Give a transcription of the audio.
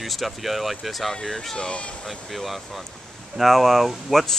Do stuff together like this out here, so I think it'll be a lot of fun. Now, what's